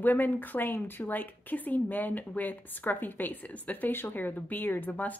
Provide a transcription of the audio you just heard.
Women claim to like kissing men with scruffy faces, the facial hair, the beards, the mustaches.